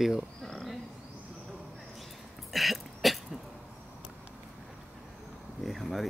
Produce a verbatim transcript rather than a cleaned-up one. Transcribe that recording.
हो। ये हमारी।